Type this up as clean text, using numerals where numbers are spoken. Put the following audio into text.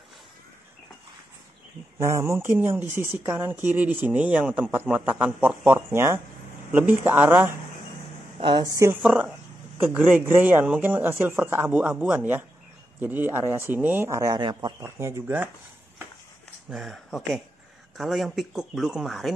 Nah, mungkin yang di sisi kanan kiri di sini yang tempat meletakkan port-portnya lebih ke arah silver ke grey-greyan, mungkin silver ke abu-abuan ya. Jadi di area sini, area-area port-portnya juga. Nah, oke. Kalau yang peacock blue kemarin.